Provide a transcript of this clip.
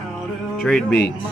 Trade beads.